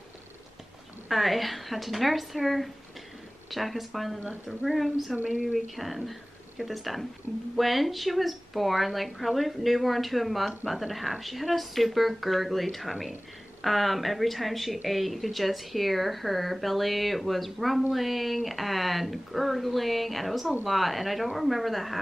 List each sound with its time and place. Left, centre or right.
1.0 s speech: centre
5.1 s a woman's voice: right
5.5 s speech: centre